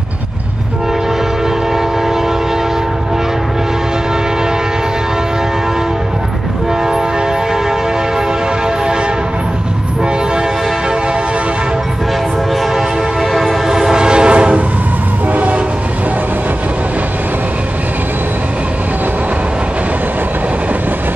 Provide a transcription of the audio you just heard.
(no speech)